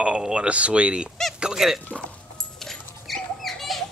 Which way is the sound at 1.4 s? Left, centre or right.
Centre.